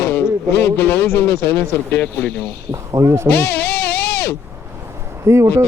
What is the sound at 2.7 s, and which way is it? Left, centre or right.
Speech, right.